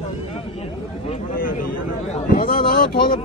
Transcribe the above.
दादा दादा थोड़ा।